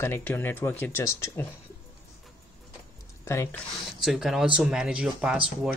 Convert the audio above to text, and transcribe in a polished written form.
Connect your network, you just connect. So you can also manage your password.